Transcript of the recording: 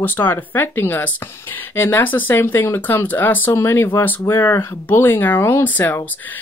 Will start affecting us. And that's the same thing when it comes to us. So many of us, we're bullying our own selves.